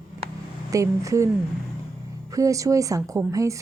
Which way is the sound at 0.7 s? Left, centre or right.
Right.